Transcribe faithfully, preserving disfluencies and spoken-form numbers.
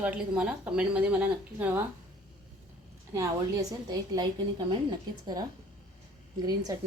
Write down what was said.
वाटली तुम्हाला कमेंटमध्ये मला नक्की कळवा आणि आवडली असेल तर एक लाईक आणि कमेंट नक्कीच करा. ग्रीन चटणी.